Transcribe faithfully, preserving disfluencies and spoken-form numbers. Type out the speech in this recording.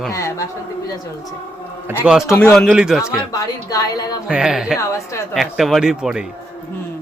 হ্যাঁ, বাসন্তী পূজা চলছে। আজকে অষ্টমী অঞ্জলি তো আজকে। আমার বাড়ির গায়ে লাগা মন্দির, হ্যাঁ, ওই জন্য আওয়াজটা এত একটা বাড়ির পরেই। হুম।